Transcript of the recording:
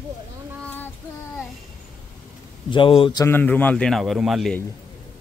जाओ चंदन रुमाल देना होगा, रुमाल ले आइए।